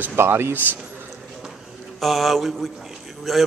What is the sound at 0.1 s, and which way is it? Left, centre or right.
Speech, right.